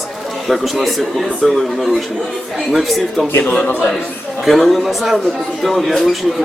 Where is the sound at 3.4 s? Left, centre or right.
Left.